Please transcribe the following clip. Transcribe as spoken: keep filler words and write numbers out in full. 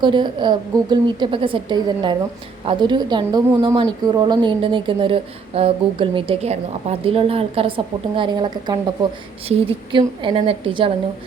ഒരു Google മീറ്റപ്പൊക്കെ set ചെയ്തിട്ടുണ്ടായിരുന്നു. അതൊരു രണ്ടോ മൂന്നോ മണിക്കൂറോളം നീണ്ടു നിൽക്കുന്നൊരു ഗൂഗിൾ മീറ്റൊക്കെ ആയിരുന്നു. അപ്പോൾ അതിലുള്ള ആൾക്കാരുടെ സപ്പോർട്ടും കാര്യങ്ങളൊക്കെ കണ്ടപ്പോൾ ശരിക്കും എന്നെ ഞെട്ടിച്ച് കളഞ്ഞു.